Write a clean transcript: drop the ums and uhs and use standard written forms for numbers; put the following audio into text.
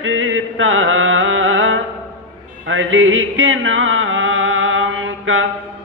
लगता अली के नाम का।